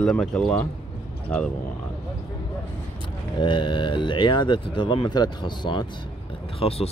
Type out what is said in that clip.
سلمك الله، هذا أبو معاذ. العيادة تتضمن ثلاث تخصصات. التخصص.